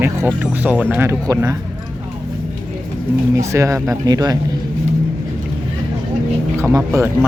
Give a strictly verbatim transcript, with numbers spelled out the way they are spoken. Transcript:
ไม่ครบทุกโซนนะทุกคนนะ มีเสื้อแบบนี้ด้วย เขามาเปิดใหม่